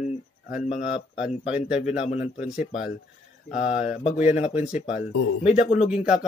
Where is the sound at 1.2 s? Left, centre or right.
Centre.